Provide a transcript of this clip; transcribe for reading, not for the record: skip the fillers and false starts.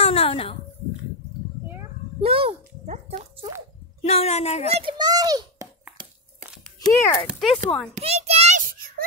No, no, no. Here? No. No, no, no, no. Where's my? Here, this one. Hey, Dash.